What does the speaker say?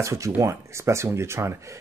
That's what you want, especially when you're trying to